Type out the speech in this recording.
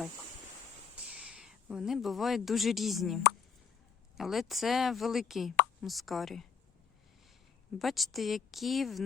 Вони бувають дуже різні. Але це великий мускарі. Бачите, які в